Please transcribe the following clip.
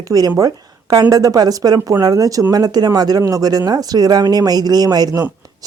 വരുമ്പോൾ കണ്ടത് പരസ്പരം പുണർന്ന് ചുംബനത്തിന് മധുരം നുകരുന്ന ശ്രീറാമിനെ മൈഥിലിയുമായിരുന്നു.